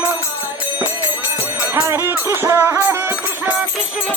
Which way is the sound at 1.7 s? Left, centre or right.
Right.